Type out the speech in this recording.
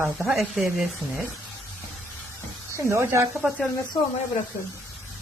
Daha ekleyebilirsiniz. Şimdi ocağı kapatıyorum ve soğumaya bırakıyorum.